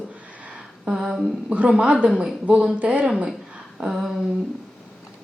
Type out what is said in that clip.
Громадами, волонтерами.